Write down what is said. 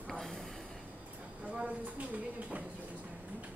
Скарги. Так, права роз'яснили, є необхідність роз'ясняти, ні?